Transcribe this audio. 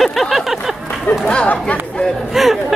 Wow, good.